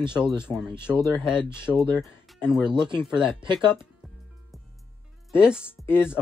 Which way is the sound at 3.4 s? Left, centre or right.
Centre.